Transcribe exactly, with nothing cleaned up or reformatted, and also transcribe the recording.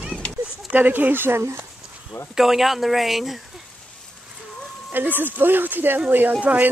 Dedication. What? Going out in the rain. And this is loyalty to Emily on Brian.